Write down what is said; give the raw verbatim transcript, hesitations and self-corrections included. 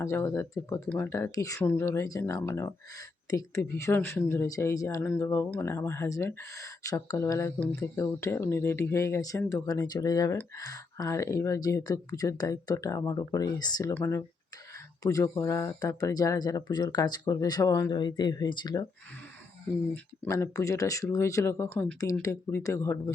জগদ্ধাত্রী প্রতিমাটা কি সুন্দর হয়েছে না, মানে দেখতে ভীষণ সুন্দর হয়েছে। এই যে আনন্দবাবু, মানে আমার হাজব্যান্ড, সকালবেলায় ঘুম থেকে উঠে উনি রেডি হয়ে গেছেন, দোকানে চলে যাবেন। আর এইবার যেহেতু পুজোর দায়িত্বটা আমার উপরে এসেছিলো, মানে পুজো করা, তারপরে যারা যারা পুজোর কাজ করবে সব আমাদের বাড়িতেই হয়েছিল। মানে পুজোটা শুরু হয়েছিল কখন? তিনটে কুড়িতে ঘট।